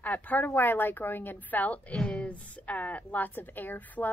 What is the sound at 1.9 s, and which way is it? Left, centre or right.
A woman's voice, centre.